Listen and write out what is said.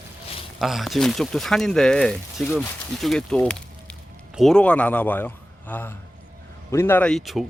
아, 지금 이쪽도 산인데 지금 이쪽에 또 도로가 나나 봐요. 아, 우리나라 이